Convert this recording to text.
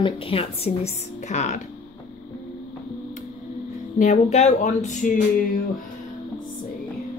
Counts in this card. Now we'll go on to, let's see.